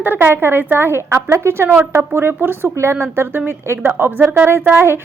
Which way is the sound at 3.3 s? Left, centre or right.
Right.